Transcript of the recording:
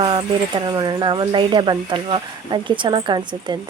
ಬೇರೆ ಥರ ಮಾಡೋಣ, ಒಂದು ಐಡಿಯಾ ಬಂತಲ್ವ, ಅದಕ್ಕೆ ಚೆನ್ನಾಗಿ ಕಾಣಿಸುತ್ತೆ ಅಂತ.